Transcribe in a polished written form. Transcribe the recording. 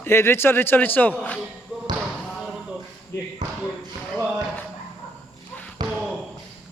Eh, diretso, diretso, diretso. 1, 2.